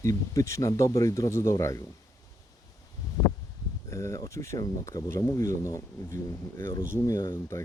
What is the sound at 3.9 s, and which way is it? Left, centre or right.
Speech, left.